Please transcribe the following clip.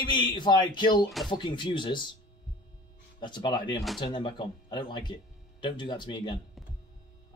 Maybe if I kill the fucking fuses. That's a bad idea, man. Turn them back on. I don't like it. Don't do that to me again.